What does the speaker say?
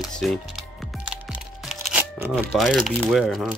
Let's see. Oh, buyer beware, huh?